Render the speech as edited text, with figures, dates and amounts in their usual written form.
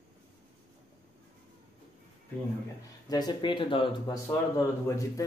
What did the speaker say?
Pen हो गया। जैसे पेट दर्द हुआ, सर दर्द हुआ, जितने।